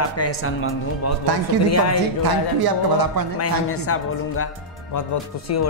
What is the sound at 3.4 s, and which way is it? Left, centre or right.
A man's voice, left.